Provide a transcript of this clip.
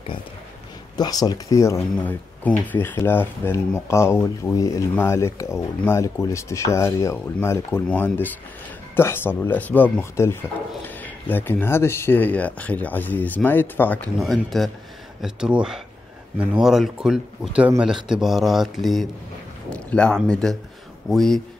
وبركاته. تحصل كثير أنه يكون في خلاف بين المقاول والمالك، أو المالك والاستشاري، أو المالك والمهندس، تحصل والأسباب مختلفة. لكن هذا الشيء يا أخي العزيز ما يدفعك أنه أنت تروح من وراء الكل وتعمل اختبارات للأعمدة.